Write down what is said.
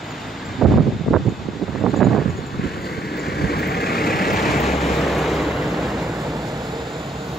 (no speech)